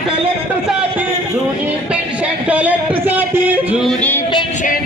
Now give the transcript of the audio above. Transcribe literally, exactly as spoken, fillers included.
कलेक्टरसाठी जुनी पेन्शन, कलेक्टरसाठी जुनी पेन्शन.